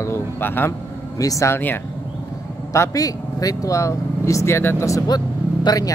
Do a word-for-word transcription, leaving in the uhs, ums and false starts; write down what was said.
Paham misalnya. Tapi ritual istiadat tersebut ternyata